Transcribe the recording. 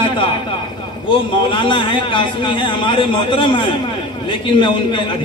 वो मौलाना है, कासमी हैं, हमारे मोहतरम हैं, लेकिन मैं उनके।